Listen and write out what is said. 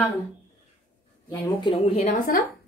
يعني ممكن أقول هنا مثلا.